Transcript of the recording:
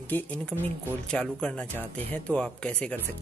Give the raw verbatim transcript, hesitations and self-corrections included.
की incoming call चालू करना चाहते हैं तो आप कैसे कर सकते।